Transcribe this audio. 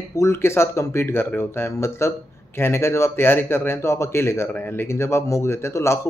Pool के साथ compete कर रहे होते हैं। मतलब कहने का, जब आप तैयारी कर रहे हैं तो आप अकेले कर रहे हैं, लेकिन जब आप मॉक देते हैं तो लाखों।